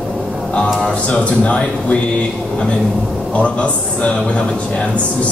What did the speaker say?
So tonight I mean, all of us, we have a chance to